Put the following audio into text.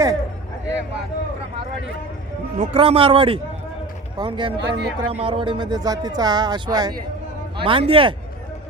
नुकरा मारवाडी. पाहून घ्या मित्रांनो, नुकरा मारवाडीमध्ये जातीचा हा अश्व आहे. मांदी आहे.